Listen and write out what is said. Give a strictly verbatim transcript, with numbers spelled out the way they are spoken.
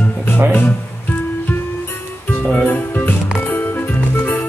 Okay, so.